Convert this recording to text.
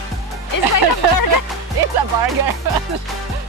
It's like a burger. It's a burger.